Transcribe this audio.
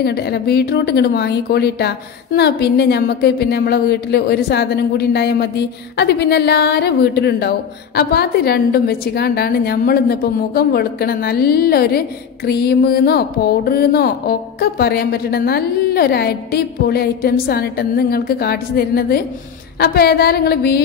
ഇങ്ങോട്ട് അല്ല ബീട്രൂട്ട് ഇങ്ങോട്ട് വാങ്ങിക്കോളിട്ടാ. എന്നാൽ പിന്നെ ഞമ്മക്ക് പിന്നെ നമ്മളെ വീട്ടിൽ ഒരു സാധനം കൂടി ഉണ്ടായാൽ മതി, അത് പിന്നെ എല്ലാവരുടെ വീട്ടിലുണ്ടാവും. അപ്പോൾ അത് രണ്ടും വെച്ച് കണ്ടാണ് നമ്മളിന്നിപ്പോൾ മുഖം വെളുക്കണ നല്ലൊരു ക്രീമെന്നോ പൗഡറെന്നോ ഒക്കെ പറയാൻ പറ്റണ നല്ലൊരു അടിപൊളി ഐറ്റംസാണ് കേട്ടോ നിങ്ങൾക്ക് കാട്ടിച്ചു തരുന്നത്. അപ്പോൾ ഏതായാലും നിങ്ങൾ